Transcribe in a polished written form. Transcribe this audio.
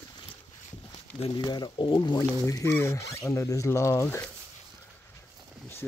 Then you got an old one over here under this log. You see.